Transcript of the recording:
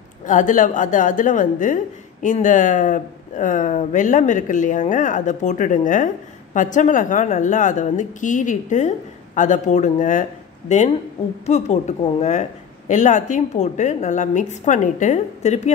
அதில் வந்து இந்த வெல்லம் இருக்கு இல்லையாங்க, அதை போட்டுடுங்க. பச்சை மிளகாய் நல்லா அதை வந்து கீறிட்டு அதை போடுங்க. தென் உப்பு போட்டுக்கோங்க. எல்லாத்தையும் போட்டு நல்லா மிக்ஸ் பண்ணிவிட்டு திருப்பி.